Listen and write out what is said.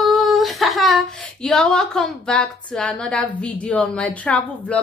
You are welcome back to another video on my travel vlog.